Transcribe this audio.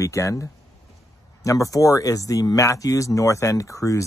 Weekend. Number 4 is the Matthews North End Cruise.